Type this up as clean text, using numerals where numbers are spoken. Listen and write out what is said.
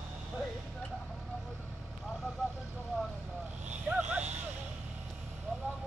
Arka zaten çok ağır oldu. Ya kaç kilo? Vallahi.